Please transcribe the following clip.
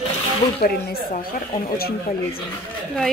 Выпаренный сахар, он очень полезен. Да.